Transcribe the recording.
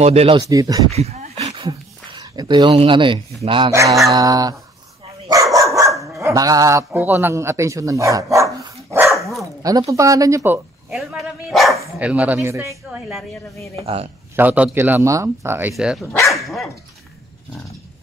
Model house dito. Ito yung ano eh, nakapukaw ng attention ng lahat. Ano pong pangalan niyo po? Elma Ramirez. Elma Ramirez. Mister ko, Hilario Ramirez. Shoutout kila ma'am, sa kay sir.